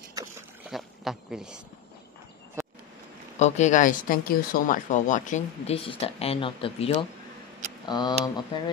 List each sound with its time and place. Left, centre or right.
0.2 s boat: centre
0.7 s a sound: centre
3.3 s speech: left